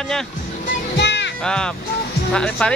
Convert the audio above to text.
Enggak. Fari.